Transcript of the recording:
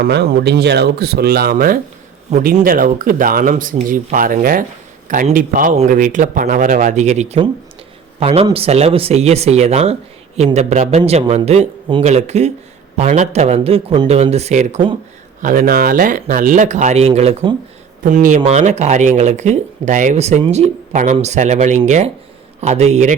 முடிஞ்ச அளவுக்கு சொல்லாமல் முடிந்த அளவுக்கு தானம் செஞ்சு பாருங்கள். கண்டிப்பாக உங்கள் வீட்டில் பணவரவு அதிகரிக்கும். பணம் செலவு செய்ய செய்ய தான் இந்த பிரபஞ்சம் உங்களுக்கு பணத்தை கொண்டு வந்து சேர்க்கும். அதனால் நல்ல காரியங்களுக்கும் புண்ணியமான காரியங்களுக்கு தயவு செஞ்சு பணம் செலவழிங்க. அது.